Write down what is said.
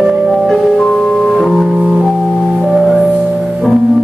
(no speech)